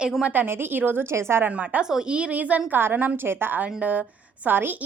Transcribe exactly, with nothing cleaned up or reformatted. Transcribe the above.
ఎగుమతి అనేది ఈరోజు చేశారనమాట. సో ఈ రీజన్ కారణం చేత అండ్ సారీ.